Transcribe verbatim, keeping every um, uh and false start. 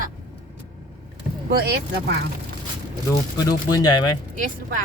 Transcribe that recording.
เบอร์ S หรือเปล่า ไปดูไปดูปืนใหญ่ไหม S หรือเปล่า?